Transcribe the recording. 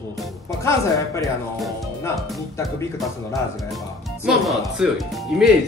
まあ、関西はやっぱり日卓ビクタスのラージがやっぱまあまあ強いイメージ。